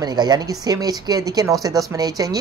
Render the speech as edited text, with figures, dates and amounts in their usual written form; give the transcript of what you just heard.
महीने का, यानी कि सेम एज के देखिए 9 से 10 महीने एज आएंगी।